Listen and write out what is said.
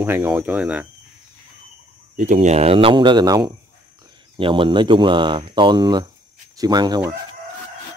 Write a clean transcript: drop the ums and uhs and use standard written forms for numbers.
Hay ngồi chỗ này nè. Chứ trong nhà nó nóng, rất là nóng. Nhà mình nói chung là tôn xi măng không à.